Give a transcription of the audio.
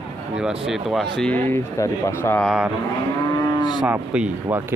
Inilah situasi dari pasar sapi Wage.